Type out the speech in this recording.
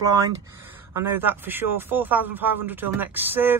Blind. I know that for sure. 4,500 till next service.